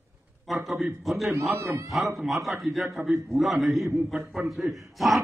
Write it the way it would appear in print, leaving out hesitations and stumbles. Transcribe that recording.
पर कभी वंदे मातरम, भारत माता की जय कभी भूला नहीं हूं बचपन से।